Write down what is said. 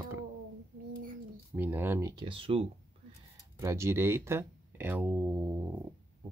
É o Minami. Minami, que é sul. Para a direita é o.